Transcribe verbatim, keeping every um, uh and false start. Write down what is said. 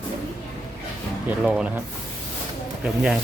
เกียร์ low นะครับ เดี๋ยวผมยาง